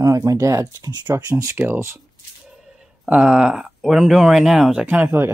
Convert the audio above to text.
Kind of like my dad's construction skills. What I'm doing right now is I kind of feel like a